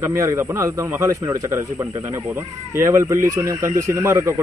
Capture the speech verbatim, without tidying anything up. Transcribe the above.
கம்மியா இருக்குது அப்படின்னா அதுதான் மகாலட்சுமியோட சக்கரை வச்சு பண்ணிட்டு தானே போதும். ஏவல், பில்லி, சூன்யம், கந்து, சினிமா இருக்கக்கூடிய.